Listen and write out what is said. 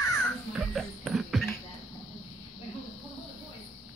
That was my insurance company back then. But hold on, boys.